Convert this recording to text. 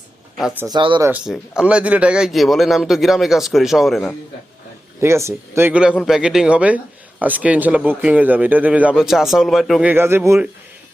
আচ্ছা, চার্জার আসছে। আল্লাহ দিলে টাকাই কি বলেন, আমি তো গ্রামে কাজ করি, শহরে না। ঠিক আছে, তো এগুলো এখন প্যাকেটিং হবে, আজকে ইনশাল্লাহ বুকিং হয়ে যাবে। এটা যাবে হচ্ছে আসাউল ভাই, টঙ্গী, গাজীপুর।